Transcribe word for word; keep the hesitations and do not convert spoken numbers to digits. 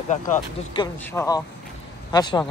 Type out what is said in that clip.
Back up, just give it a shut off. That's what I'm